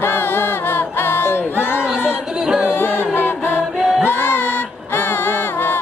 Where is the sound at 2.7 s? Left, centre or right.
Left.